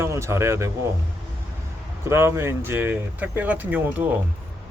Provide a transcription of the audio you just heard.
을 잘해야 되고, 그 다음에 이제 택배 같은 경우도.